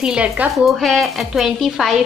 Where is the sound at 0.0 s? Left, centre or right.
Centre.